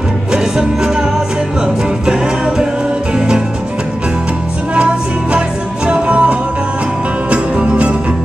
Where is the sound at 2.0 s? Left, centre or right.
Centre.